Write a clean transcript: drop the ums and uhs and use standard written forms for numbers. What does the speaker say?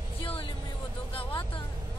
Делали мы его долговато, но